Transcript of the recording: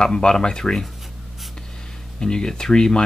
Top and bottom by 3. And you get 3 minus